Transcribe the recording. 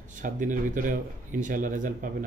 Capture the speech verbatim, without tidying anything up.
সাত দিনের ভিতরে ইনশাল্লাহ রেজাল্ট পাবেন।